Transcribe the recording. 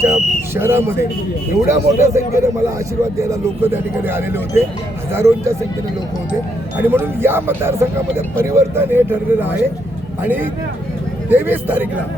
शहरामध्ये एवढ्या मोठ्या संख्येने मला आशीर्वाद द्यायला लोक त्या ठिकाणी आलेले होते, हजारोंच्या संख्येने लोक होते आणि म्हणून या मतदारसंघामध्ये परिवर्तन हे ठरलेलं आहे. आणि 23 तारीखला.